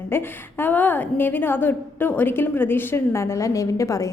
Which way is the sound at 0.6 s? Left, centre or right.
Left.